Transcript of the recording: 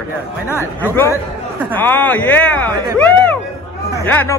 Yeah, why not? You go? Oh yeah. Woo! Yeah, no.